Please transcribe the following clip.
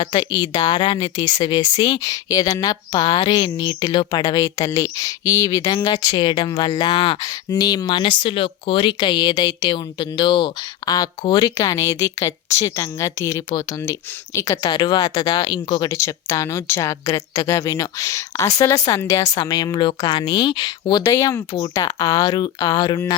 ఈ దారాన్ని తీసివేసి ఏదన్నా పారే నీటిలో పడవై తల్లి. ఈ విధంగా చేయడం వల్ల నీ మనసులో కోరిక ఏదైతే ఉంటుందో ఆ కోరిక అనేది ఖచ్చితంగా తీరిపోతుంది. ఇక తరువాతదా ఇంకొకటి చెప్తాను, జాగ్రత్తగా విను. అసలు సంధ్యా సమయంలో కానీ ఉదయం పూట 6, 6:30.